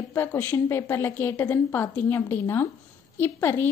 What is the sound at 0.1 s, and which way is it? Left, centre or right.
A woman's voice, left.